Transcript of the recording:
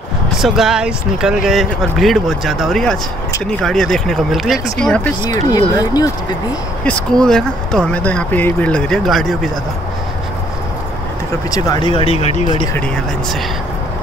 So guys निकल गए और भीड़ बहुत ज़्यादा हो रही है आज, इतनी गाड़ियाँ देखने को मिल रही है क्योंकि यहाँ पे स्कूल है, नहीं होती बेबी, स्कूल है ना, तो हमें तो यहाँ पे यही भीड़ लग रही है गाड़ियों की ज़्यादा। देखो पीछे गाड़ी गाड़ी गाड़ी गाड़ी खड़ी है लाइन से।